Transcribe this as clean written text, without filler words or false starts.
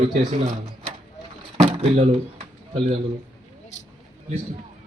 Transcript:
చేసిన పిల్లలు, తల్లిదండ్రులు లిస్ట్.